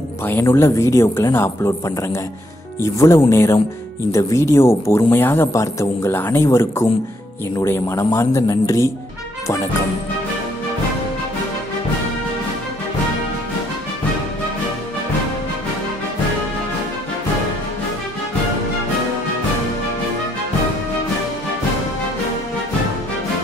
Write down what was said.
பயனுள்ள வீடியோக்களை நான் அப்லோட் பண்ணுறேங்க. இவ்வளவு நேரம் இந்த வீடியோவை பொறுமையாக பார்த்த உங்கள் அனைவருக்கும் என்னுடைய மனமார்ந்த நன்றி. வணக்கம்.